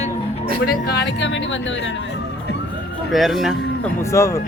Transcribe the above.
ഇവിടെ കാണിക്കാൻ വേണ്ടി വന്നവരാണ്. പേരെന്നാ? മുസാഫിർ.